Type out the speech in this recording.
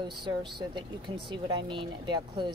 Closer so that you can see what I mean about closing.